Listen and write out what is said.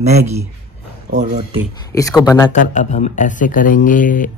Maggi और रोटी। इसको बनाकर अब हम ऐसे करेंगे।